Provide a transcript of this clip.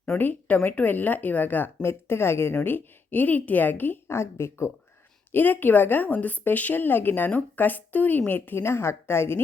ನೋಡಿ, ಟೊಮೆಟೊ ಎಲ್ಲ ಇವಾಗ ಮೆತ್ತಗಾಗಿದೆ ನೋಡಿ, ಈ ರೀತಿಯಾಗಿ ಆಗಬೇಕು. ಇದಕ್ಕಿವಾಗ ಒಂದು ಸ್ಪೆಷಲ್ಲಾಗಿ ನಾನು ಕಸ್ತೂರಿ ಮೇಥಿನ ಹಾಕ್ತಾಯಿದ್ದೀನಿ.